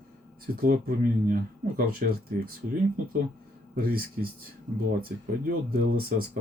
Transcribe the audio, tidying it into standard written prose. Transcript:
Світлове проміння. Ну, короче, RTX увімкнуто. Різкість 20 пойдет, DLSS.